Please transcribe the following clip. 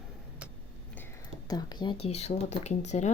Так, я дійшла до кінця.